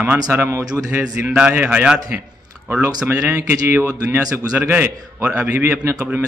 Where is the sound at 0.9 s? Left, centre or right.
Right.